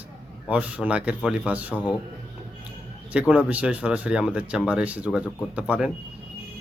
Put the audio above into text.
অর্শ, নাকের পলিপাস সহ যে কোনো বিষয়ে সরাসরি আমাদের চেম্বারে এসে যোগাযোগ করতে পারেন।